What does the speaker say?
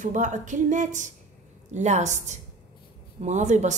باعوا كلمة last ماضي بسيط.